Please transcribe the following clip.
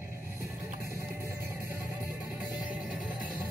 (no speech)